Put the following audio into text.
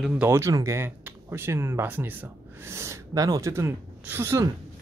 정도 넣어주는 게 훨씬 맛은 있어. 나는 어쨌든 숯은.